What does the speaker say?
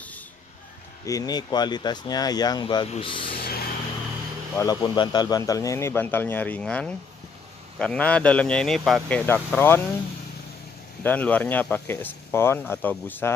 Ini kualitasnya yang bagus. Walaupun bantal-bantalnya ini bantalnya ringan, karena dalamnya ini pakai dakron dan luarnya pakai spon atau busa.